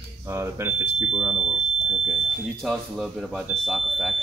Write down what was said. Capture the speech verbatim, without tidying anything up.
uh, that benefits people around the world. Okay. Can you tell us a little bit about the Soccer Factory?